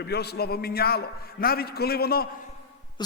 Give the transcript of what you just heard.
Його слово міняло. Навіть коли воно.